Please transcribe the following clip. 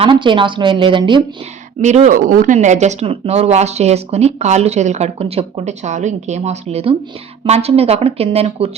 స్నానం చేయనవసరం ఏం లేదండి. మీరు ఊరిని జస్ట్ నోరు వాష్ చేసుకొని కాళ్ళు చేతులు కడుక్కొని చెప్పుకుంటే చాలు, ఇంకేం అవసరం లేదు. మంచం మీద కాకుండా కిందైనా.